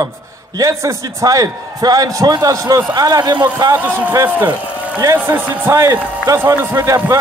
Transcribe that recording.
Jetzt ist die Zeit für einen Schulterschluss aller demokratischen Kräfte. Jetzt ist die Zeit, dass man es mit der